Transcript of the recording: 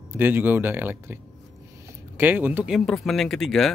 Dia juga udah elektrik. Oke, untuk improvement yang ketiga